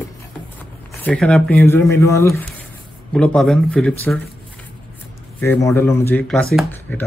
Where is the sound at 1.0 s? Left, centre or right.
Centre.